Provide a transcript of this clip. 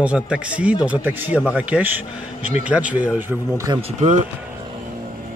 Dans un taxi à Marrakech. Je m'éclate, je vais vous montrer un petit peu.